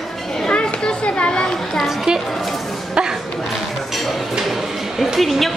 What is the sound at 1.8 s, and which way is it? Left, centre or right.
Speech, centre.